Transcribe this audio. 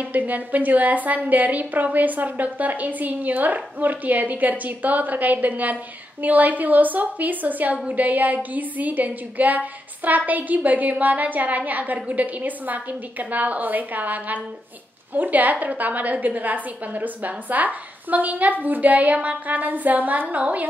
Dengan penjelasan dari Profesor Dr. Insinyur Murdiyati Gardjito terkait dengan nilai filosofi, sosial budaya, gizi, dan juga strategi bagaimana caranya agar gudeg ini semakin dikenal oleh kalangan muda, terutama adalah generasi penerus bangsa, mengingat budaya makanan zaman now yang